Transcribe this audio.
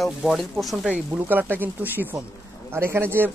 বডির পোর্শনটা, এই ব্লু কালারটা কিন্তু শিফন। আর এখানে যে